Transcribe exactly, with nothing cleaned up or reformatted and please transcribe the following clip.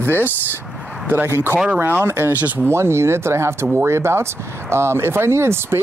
This that I can cart around, and it's just one unit that I have to worry about. Um, if I needed space,